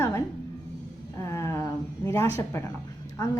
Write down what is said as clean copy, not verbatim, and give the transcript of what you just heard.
അവൻ നിരാശപ്പെടണം. അങ്ങനെ.